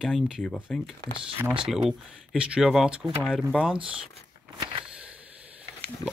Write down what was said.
GameCube, I think. This nice little history of article by Adam Barnes.